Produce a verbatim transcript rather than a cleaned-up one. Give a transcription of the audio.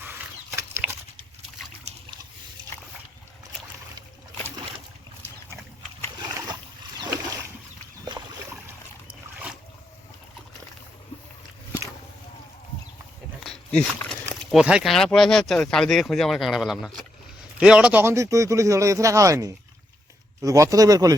ইস, কোথায় কাঁকড়া পড়ে আছে চারিদিকে খুঁজে আমরা কাঁকড়া পেলাম না। এই ওটা তখন তুই তুই তুলেছিস, ওটা এসে রাখা হয়নি, গর্ত থেকে বের করলি।